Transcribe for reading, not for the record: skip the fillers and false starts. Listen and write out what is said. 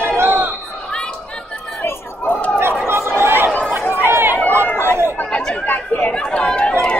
That kid.